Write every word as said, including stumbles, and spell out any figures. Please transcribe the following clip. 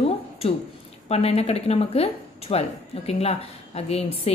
Two பண்ண என்ன கிடைக்கும் நமக்கு? டுவெல். ஓகேங்களா? அகெயின்.